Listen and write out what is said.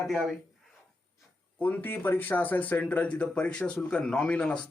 यावे. कोणतीही परीक्षा असेल सेंट्रलची तर परीक्षा शुल्क नॉमिनल असतं.